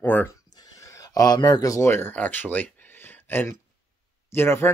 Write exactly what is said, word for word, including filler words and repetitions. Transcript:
Or uh, America's Lawyer, actually. And, you know, for